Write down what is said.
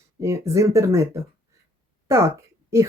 з інтернету. Так, і